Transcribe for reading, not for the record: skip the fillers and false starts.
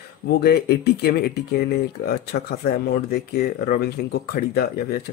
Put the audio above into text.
वो गए ATK में। ATK ने एक अच्छा खासा अमाउंट दे के रॉबिन सिंह को खरीदा या फिर अच्छा।